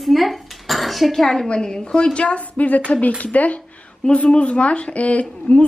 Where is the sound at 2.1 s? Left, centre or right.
Left.